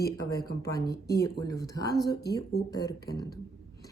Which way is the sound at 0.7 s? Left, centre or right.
Centre.